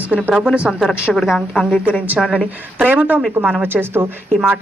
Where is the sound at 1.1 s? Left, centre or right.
Centre.